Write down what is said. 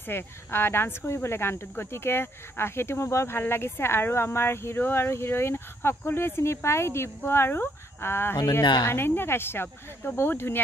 Dance কৰিবলৈ গানটোত, গতিকে সেইটো মোৰ বৰ ভাল লাগিছে। আৰু আমাৰ হিৰ' আৰু হিৰইন সকলোৱে চিনি পায়, দিব্য আৰু অনন্যা কাশ্যপ। তো বহুত ধুনীয়া।